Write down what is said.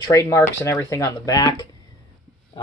Trademarks and everything on the back.